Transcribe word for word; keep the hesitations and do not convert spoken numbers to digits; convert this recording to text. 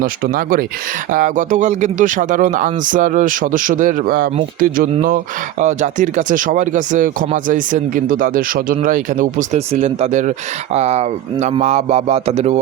নষ্ট না করে। গতকাল কিন্তু সাধারণ আনসার সদস্যদের মুক্তির জন্য জাতির কাছে, সবার কাছে ক্ষমা চাইছেন কিন্তু তাদের স্বজনরা এখানে উপস্থিত ছিলেন, তাদের মা বাবা, তাদের।